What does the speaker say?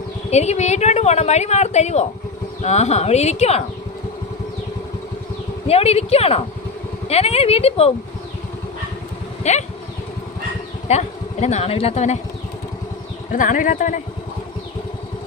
എനിക്ക് വീട്ടിലോട്ട് പോകണം, വഴി മാറി തരുവോ? ആഹാ, അവിടെ ഇരിക്കുവാണോ? നീ അവിടെ ഇരിക്കുവാണോ? ഞാനെങ്ങനെ വീട്ടിൽ പോവും? ഏ എടാ, എടാ നാണമില്ലാത്തവനെ, എടാ നാണമില്ലാത്തവനെ.